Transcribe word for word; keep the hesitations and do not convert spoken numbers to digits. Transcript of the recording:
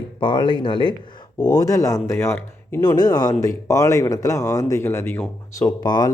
பாலைனாலே ஓதலாந்தையார். இன்னொன்று ஆந்தை, பாலைவனத்தில் ஆந்தைகள் அதிகம். ஸோ பாலை.